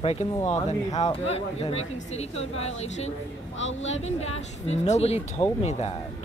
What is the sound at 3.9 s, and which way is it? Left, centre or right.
Speech, left.